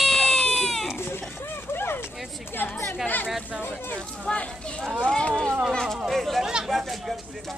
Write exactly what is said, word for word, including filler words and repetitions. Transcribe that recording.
Here she comes. She's got a red velvet dress on. Oh.